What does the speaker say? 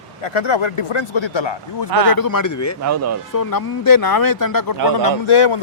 ಯಾಕಂದ್ರೆ ಅವರ difference ಗೊತ್ತಿತ್ತಲ್ಲ, huge budget ಮಾಡಿದ್ವಿ. ಹೌದು ಹೌದು ಸೊ ನಮ್ದೇ ನಾವೇ ತಂಡ ಕೊಟ್ಕೊಂಡು ನಮ್ದೇ ಒಂದು.